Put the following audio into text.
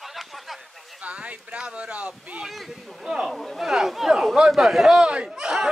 Vai, bravo Robby! Vai, vai, vai!